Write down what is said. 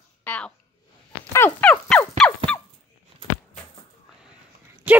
Ow. Ow, ow, ow, ow, ow. Give